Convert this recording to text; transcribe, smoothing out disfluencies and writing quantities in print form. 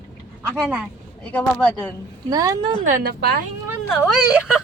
Akin na. Ikaw ba dun? Nano na, napahing man na. Uy!